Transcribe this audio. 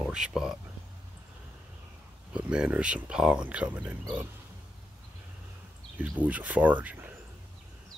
Spot. But man, there's some pollen coming in, bud. These boys are foraging.